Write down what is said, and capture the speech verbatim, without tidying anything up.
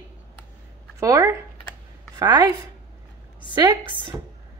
Four, five, six,